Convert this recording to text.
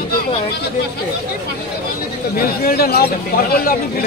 Mail ফিমেলটা না বার করলে আপনি।